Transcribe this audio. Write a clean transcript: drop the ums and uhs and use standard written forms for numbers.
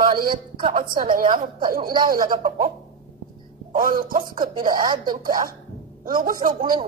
Soomaaliyeed ka codsanayaa horta in Ilaahay laga baqo oon qofka bini-aadanka ah lagu xugmin.